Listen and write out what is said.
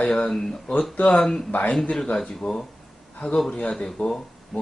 과연 어떠한 마인드를 가지고 학업을 해야 되고.